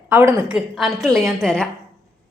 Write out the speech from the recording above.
അവിടെ നിൽക്ക്, അനക്കുള്ള ഞാൻ തരാം.